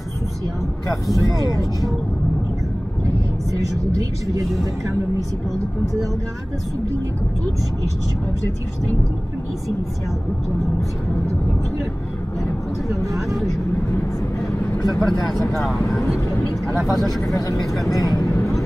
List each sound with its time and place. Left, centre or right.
13.0 s speech: centre
14.8 s speech: left
16.7 s speech: centre
17.8 s speech: left
18.3 s vehicle: left